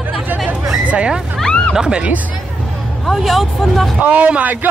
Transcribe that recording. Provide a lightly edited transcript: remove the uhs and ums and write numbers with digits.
Zei je? Nachtmerries? Hou je ook van nacht? Oh my god.